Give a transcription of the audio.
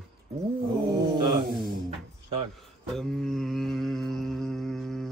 Stark. Stark.